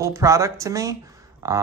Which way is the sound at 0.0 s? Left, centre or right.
Centre.